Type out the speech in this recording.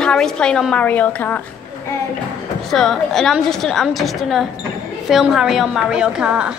Harry's playing on Mario Kart. And I'm just going to film Harry on Mario Kart.